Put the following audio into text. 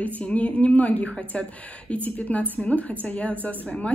Идти. Немногие хотят идти 15 минут, хотя я за своей